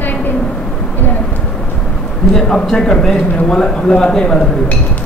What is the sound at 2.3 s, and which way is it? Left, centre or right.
Speech, centre.